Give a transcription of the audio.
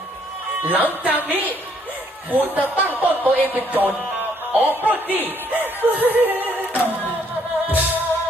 หลังจากนี้ กูจะตั้งต้นตัวเองเป็นโจร ออกปล้นจี้